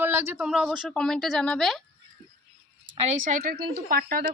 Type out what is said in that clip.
লাগছে তোমরা অবশ্যই কমেন্টে জানাবে। আর এই শাড়িটার কিন্তু পাটটাও দেখো।